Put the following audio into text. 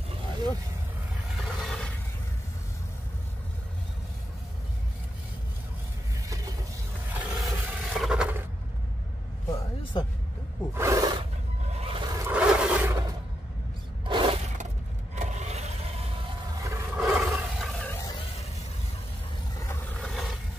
Ayos. Ayos ah.